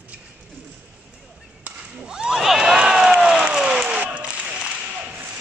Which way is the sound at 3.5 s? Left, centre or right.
Centre.